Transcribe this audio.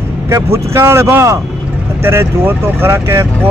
કે ભૂતકાળમાં અત્યારે જુઓ તો ખરા કે.